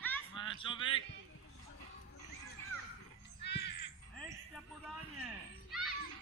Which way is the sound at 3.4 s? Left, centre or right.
Left.